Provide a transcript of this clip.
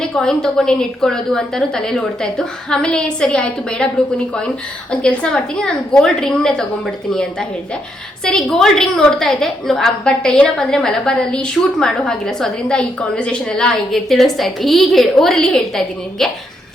Coin ತಗೊಂಡು ಏನು ಇಟ್ಕೊಳ್ಳೋದು ಅಂತಾನು ತಲೆಯಲ್ಲಿ ಓಡ್ತಾ ಇತ್ತು. ಆಮೇಲೆ ಸರಿ ಆಯ್ತು, ಬೇಡ ಬಿಡು ಪುನಿ ಕಾಯಿನ್, ಒಂದು ಕೆಲಸ ಮಾಡ್ತೀನಿ, ನಾನು ಗೋಲ್ಡ್ ರಿಂಗ್ನೇ ತಗೊಂಡ್ಬಿಡ್ತೀನಿ ಅಂತ ಹೇಳಿದೆ. ಸರಿ, ಗೋಲ್ಡ್ ರಿಂಗ್ ನೋಡ್ತಾ ಇದ್ದೆ. ಬಟ್ ಏನಪ್ಪ ಅಂದ್ರೆ ಮಲಬಾರಲ್ಲಿ ಶೂಟ್ ಮಾಡೋ ಹಾಗಿಲ್ಲ. ಸೊ ಅದರಿಂದ ಈ ಕಾನ್ವರ್ಸೇಷನ್ ಎಲ್ಲ ಹೀಗೆ ತಿಳಿಸ್ತಾ ಇತ್ತು, ಹೀಗೆ ಓರಲಿ ಹೇಳ್ತಾ ಇದ್ದೀನಿ ನಿಮಗೆ.